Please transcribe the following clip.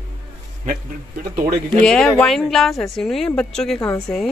नहीं, बेटा तोड़ेगी क्या? ये वाइन ग्लास है सीनू, ये बच्चों के कहाँ से है?